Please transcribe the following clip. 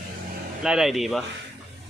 รายได้ดีปะ